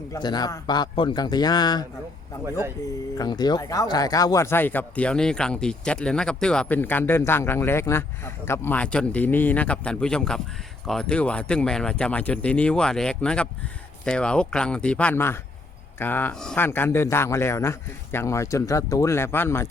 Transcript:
ชนะปากพ้นครั้งที่ห้า ครั้งที่หก ครั้งที่หกชายข้าววัดไส้กับเที่ยวนี้ครั้งที่เจ็ดเลยนะครับถือว่าเป็นการเดินทางครั้งแรกนะกับมาชนที่นี่นะครับท่านผู้ชมครับ ก็ถือว่าถึงแม้ว่าจะมาชนที่นี่ว่าแรกนะครับ แต่ว่าหกครั้งที่ผ่านมา ก็ผ่านการเดินทางมาแล้วนะอย่างน้อยจนระตูนและผ่านมา